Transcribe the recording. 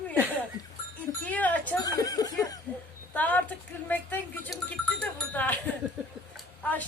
İtiyor, açamıyor, itiyor. Daha artık gülmekten gücüm gitti de burada.